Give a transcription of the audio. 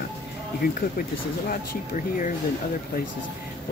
You can cook with this. It's a lot cheaper here than other places.